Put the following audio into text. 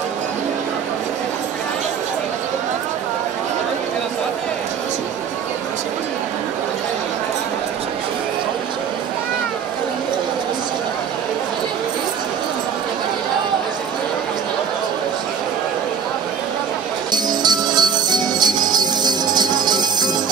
(no speech)